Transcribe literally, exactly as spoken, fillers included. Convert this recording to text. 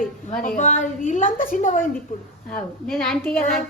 మరి. అబ్బా, ఇల్లంతా చిన్న పోయింది ఇప్పుడు. అవు, నేను అంటిగా.